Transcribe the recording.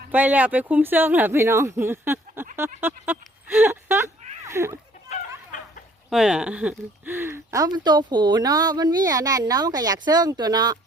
ไปแล้วไปคุ้มเสื่องแล้วพี่น้อง เฮ้ยอะ เอามันตัวผูเนาะมันมีอันนั้นเนาะมันก็อยากเสื่องตัวเนาะ